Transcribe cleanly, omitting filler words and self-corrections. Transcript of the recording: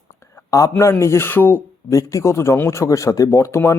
আপনার নিজস্ব ব্যক্তিগত জন্মছকের সাথে বর্তমান।